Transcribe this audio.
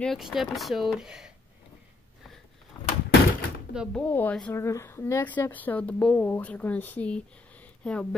Next episode, the boys are gonna see how